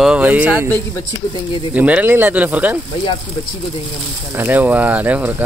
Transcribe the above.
भाई साथ भाई की बच्ची को देंगे। देखो ये मेरे लिए लाए तूने फुरकान? भाई आपकी बच्ची को देंगे हम इंशाअल्लाह। अरे वाह, अरे फुरकान।